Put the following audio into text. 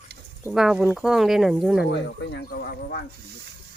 ผู้บ่าวบุญคล้องได้นั่นอยู่นั่น โอ้ยเอาไปหยังก็เอาไปว่างสิ